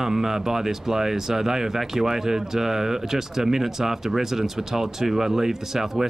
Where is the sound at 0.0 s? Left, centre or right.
Centre.